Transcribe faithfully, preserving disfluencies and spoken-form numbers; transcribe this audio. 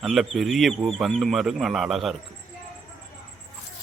நல்ல பெரிய பூ, பந்து மாதிரி இருக்குது, நல்லா அழகாக இருக்குது.